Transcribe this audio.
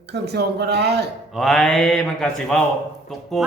เครื่องซองก็ได้ โอ้ย มันก็สิเว้าโกโก้